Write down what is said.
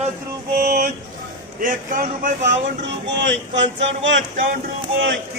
रुपये, 51 रुपये, 52 रुपये, 55 रुपये, 58 रुपये.